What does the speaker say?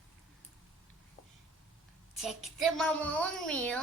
Çektim ama olmuyor.